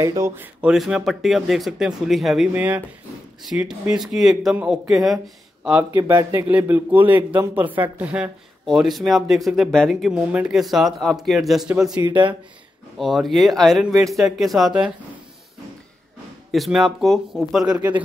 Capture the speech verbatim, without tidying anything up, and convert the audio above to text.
हो। और इसमें पट्टी आप देख सकते हैं फुली हैवी में है। सीट भी इसकी एकदम ओके है, आपके बैठने के लिए बिल्कुल एकदम परफेक्ट है। और इसमें आप देख सकते हैं बैरिंग की मूवमेंट के साथ आपकी एडजस्टेबल सीट है और ये iron wait stack के साथ है। इसमें आपको ऊपर करके दिखा।